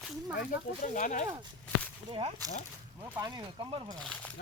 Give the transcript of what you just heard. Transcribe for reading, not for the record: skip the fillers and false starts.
कोपऱ्यात घाण आहे. पुढे हा मग पाणी कंबर भरा.